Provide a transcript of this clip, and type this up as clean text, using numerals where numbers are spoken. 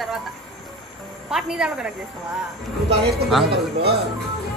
తర్వాత పాట నీ దాంట్లో కనెక్ట్ చేస్తావా? నువ్వు దాన్ని వేసుకుని.